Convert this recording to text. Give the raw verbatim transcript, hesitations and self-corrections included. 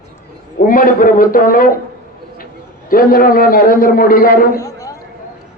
ఉమ్మడి ప్రభుత్వంలో కేంద్రంలో నరేంద్ర మోడీ గారు.